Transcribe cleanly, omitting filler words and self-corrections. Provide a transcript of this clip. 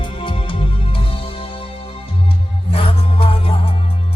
나는 말야.